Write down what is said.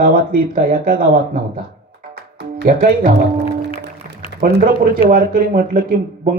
गावातली इतका एका गावात नव्हता, एकाही गावात नव्हता. पंढरपूरचे वारकरी म्हटलं की.